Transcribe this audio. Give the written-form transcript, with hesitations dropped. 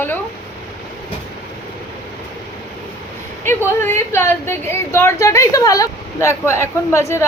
বলো, এই কোথা দিয়ে প্লাস এই দরজাটাই তো ভালো। দেখো এখন বাজে।